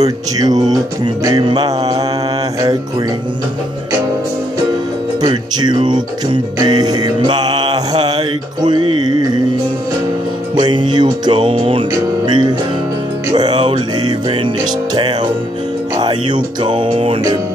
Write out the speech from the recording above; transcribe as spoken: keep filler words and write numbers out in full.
But you can be my queen. But you can be my queen. When you gonna be, well, leaving this town? Are you gonna